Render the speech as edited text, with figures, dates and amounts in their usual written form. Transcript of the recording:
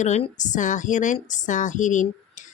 സാഹിറൻ സാഹിരിൻ.